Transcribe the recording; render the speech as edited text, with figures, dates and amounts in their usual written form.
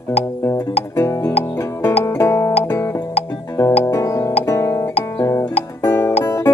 (no speech)